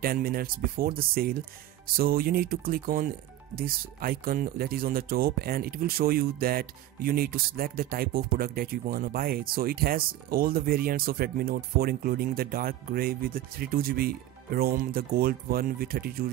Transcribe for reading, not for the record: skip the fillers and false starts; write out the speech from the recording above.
10 minutes before the sale. So you need to click on this icon that is on the top, and it will show you that you need to select the type of product that you want to buy it. So it has all the variants of Redmi Note 4, including the dark gray with 32GB ROM, the gold one with 32